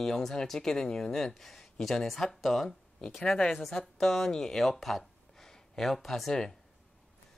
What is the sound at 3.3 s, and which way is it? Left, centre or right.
Speech, centre.